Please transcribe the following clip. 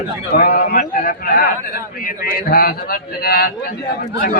ఓం.